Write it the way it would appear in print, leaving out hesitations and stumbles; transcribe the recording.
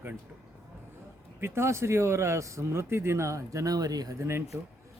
ಗಂಟು. ಪಿತಾಶ್ರೀಯವರ ಸ್ಮೃತಿ ದಿನ ಜನವರಿ 18.